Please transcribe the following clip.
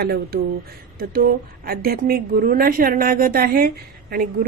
चालवतो. तर तो आध्यात्मिक गुरुना शरणागत आहे आणि गुरु.